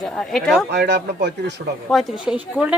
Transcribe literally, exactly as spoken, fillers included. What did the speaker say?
আর এটা? এটা আপনার পঁয়ত্রিশশো টাকা। পঁয়ত্রিশ। এই গোল্ডেন।